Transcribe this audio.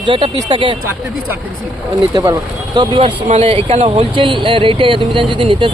যেটা পিস থাকে? চারটে পিস, চারটে পিসই। নিতে পারবো। তো ভিউয়ার্স, মানে এখানে হোলসেল রেটে তুমি যদি নিতে।